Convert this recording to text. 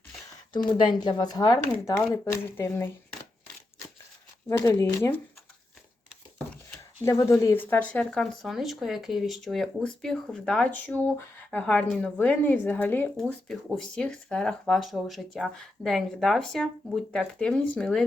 Тому день для вас гарний, вдалий, позитивний. Водолії. Для водоліїв старший аркан сонечко, який віщує успіх, вдачу, гарні новини і взагалі успіх у всіх сферах вашого життя. День вдався, будьте активні, сміливі.